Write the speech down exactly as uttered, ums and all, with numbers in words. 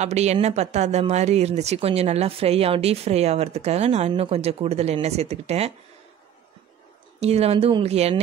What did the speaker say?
அப்படி எண்ணெய் பத்தாத மாதிரி இருந்துச்சு, கொஞ்சம் நல்லா ஃப்ரை ஆகும், டீப் ஃப்ரை ஆகிறதுக்காக நான் இன்னும் கொஞ்சம் கூடுதல் எண்ணெய் சேர்த்துக்கிட்டேன். இதில் வந்து உங்களுக்கு எண்ணெய்.